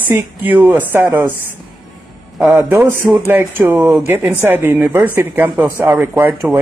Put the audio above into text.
MECQ status, those who would like to get inside the university campus are required to